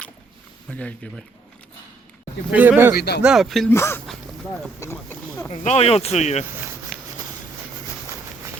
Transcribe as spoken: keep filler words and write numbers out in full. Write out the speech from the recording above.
મજા આવી ગઈ ભાઈ. Da, film. Dau eu ție.